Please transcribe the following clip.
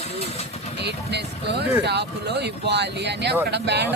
Neatness తో షాపులో ఇవ్వాలి అని అక్కడ బ్యానర్.